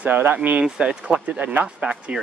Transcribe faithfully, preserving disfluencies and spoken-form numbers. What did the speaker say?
So that means that it's collected enough bacteria.